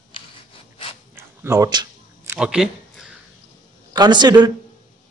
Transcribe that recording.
Note. Okay, consider.